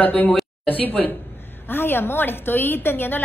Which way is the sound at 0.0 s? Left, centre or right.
Left.